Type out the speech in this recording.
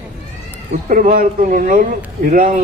ఉత్తర భారతంలో ఉన్న వాళ్ళు ఇరాన్.